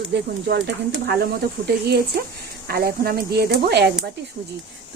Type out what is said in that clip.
দেখুন জলটা কিন্তু ভালো মতো ফুটে গিয়েছে। আর এখন আমি দিয়ে দেবো এক বাটি সুজি।